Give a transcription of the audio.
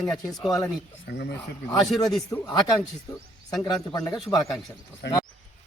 చేసుకోవాలని ఆశీర్వదిస్తూ, ఆకాంక్షిస్తూ సంక్రాంతి పండుగ శుభాకాంక్షలు.